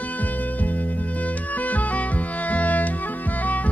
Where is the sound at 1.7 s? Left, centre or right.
Left.